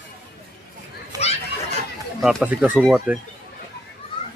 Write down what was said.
तर आता शिका सुरुवात आहे.